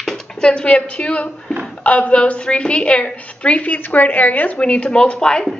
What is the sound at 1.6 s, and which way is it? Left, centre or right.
A woman's voice, left.